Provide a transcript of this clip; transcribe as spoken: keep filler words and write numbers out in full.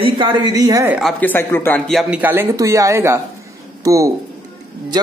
यही कार्यविधि है आपके साइक्लोट्रॉन की, आप निकालेंगे तो ये आएगा। तो जब।